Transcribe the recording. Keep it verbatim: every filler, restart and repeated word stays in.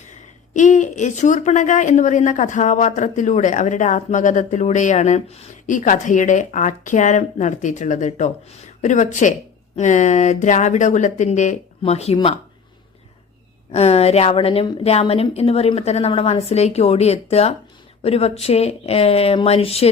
ഈ ശൂർപ്പണഖ എന്ന് പറയുന്ന കഥാപാത്രത്തിലൂടെ, അവരുടെ ആത്മകഥത്തിലൂടെയാണ് ഈ കഥയുടെ ആഖ്യാനം നടത്തിയിട്ടുള്ളത് കേട്ടോ. ഒരു പക്ഷേ ദ്രാവിഡകുലത്തിന്റെ മഹിമ, രാവണനും രാമനും എന്ന് പറയുമ്പോൾ തന്നെ നമ്മുടെ മനസ്സിലേക്ക് ഓടിയെത്തുക ഒരു പക്ഷേ മനുഷ്യ.